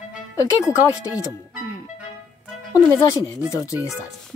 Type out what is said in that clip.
結構可愛くていいと思う。ほんと珍しいね、リトルツインスターズ。